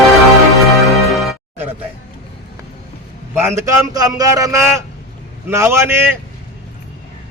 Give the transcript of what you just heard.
करत आहे. बांधकाम कामगारांना नावाने.